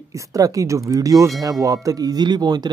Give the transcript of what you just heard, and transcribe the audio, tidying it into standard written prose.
इस तरह की जो वीडियोज़ हैं वो आप तक ईजीली पहुँचते।